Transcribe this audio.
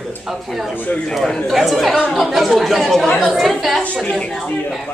Okay. That's okay. Don't go too fast with him now.